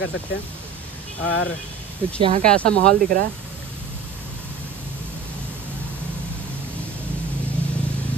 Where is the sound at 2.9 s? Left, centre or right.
Right.